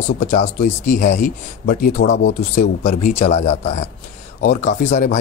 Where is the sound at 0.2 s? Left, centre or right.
Left.